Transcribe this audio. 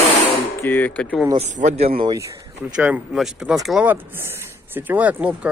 Котел у нас водяной. Включаем, значит, 15 киловатт. Сетевая кнопка.